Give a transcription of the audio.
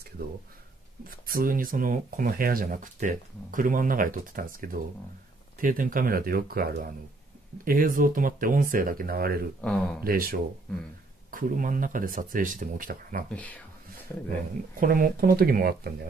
けど、普通にこの部屋じゃなくて、車の中で撮ってたんですけど、定点カメラでよくある映像止まって音声だけ流れる霊障、車の中で撮影してても起きたからな。うん、これも、この時もあったんだよ。